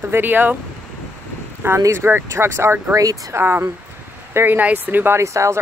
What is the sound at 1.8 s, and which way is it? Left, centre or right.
Speech, right.